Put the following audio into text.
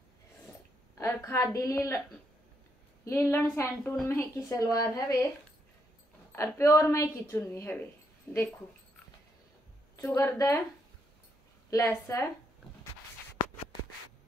और खादी लीलन सैंटून में की सलवार है वे, और प्योर में की चुन्नी है वे। देखो चुगरदे लेस है।